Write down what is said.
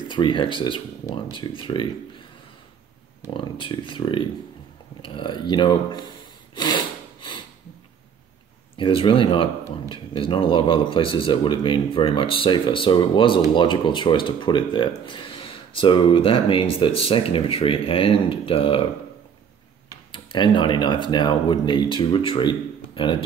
Three hexes, 1, 2, 3, 1, 2, 3. You know, there's really not 1, 2, there's not a lot of other places that would have been very much safer. So it was a logical choice to put it there. So that means that 2nd Infantry and 99th now would need to retreat and